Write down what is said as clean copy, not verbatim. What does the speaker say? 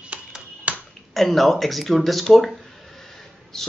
And now execute this code. So